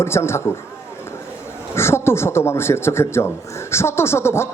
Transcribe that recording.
হরিচাঁদ ঠাকুর, শত শত মানুষের চোখের জল, শত শত ভক্ত।